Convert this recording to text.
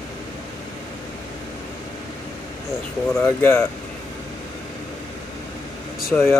That's what I got. I'd say